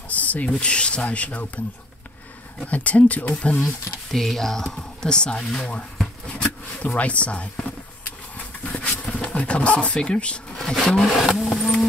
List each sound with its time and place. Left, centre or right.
0.1 s speech: left
2.6 s speech: left
4.1 s speech: centre
6.2 s a sound: left
9.0 s speech: centre
11.1 s vehicle: centre